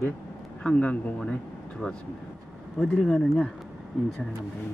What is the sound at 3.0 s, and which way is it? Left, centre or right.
Speech, centre.